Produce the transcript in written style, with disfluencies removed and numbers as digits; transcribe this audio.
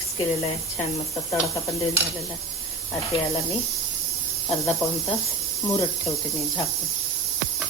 केलेला आहे छान मस्त तडका पण देऊन झालेला आहे. आता याला मी अर्धा पाऊण तास मुरत ठेवते मी झाकून.